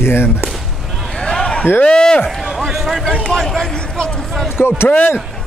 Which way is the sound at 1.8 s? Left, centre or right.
Centre.